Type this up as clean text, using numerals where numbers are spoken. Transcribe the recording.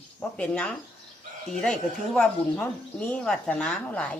บ่เป็นหยัง ตีได้ก็ถือว่าบุญเฮามีวาสนาเฮาหลาย